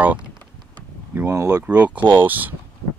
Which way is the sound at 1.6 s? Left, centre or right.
Centre.